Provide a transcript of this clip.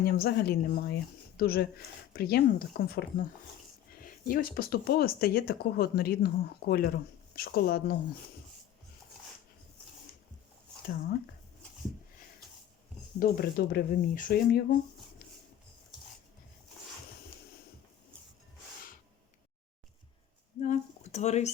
Взагалі немає. Дуже приємно та комфортно. І ось поступово стає такого однорідного кольору, шоколадного. Так. Добре-добре вимішуємо його. Так, утворився.